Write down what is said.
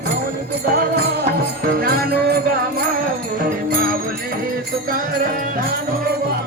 Dnyanoba Mauli Mauli Tukaram.